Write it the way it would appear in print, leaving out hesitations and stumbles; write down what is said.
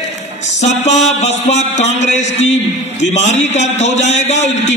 सपा बसपा कांग्रेस की बीमारी का अंत हो जाएगा, इनकी।